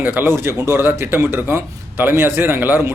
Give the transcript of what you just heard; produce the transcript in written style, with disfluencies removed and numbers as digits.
கள்ளக்குறிச்சியை கொண்டு வரதா திட்டமிட்டிருக்கோம். தலைமை ஆசிரியர் நாங்கள் எல்லாரும்.